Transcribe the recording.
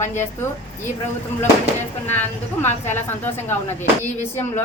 పనిచేస్తూ ఈ ప్రభుత్వంలో పనిచేస్తున్నందుకు మాకు చాలా సంతోషంగా ఉన్నది. ఈ విషయంలో.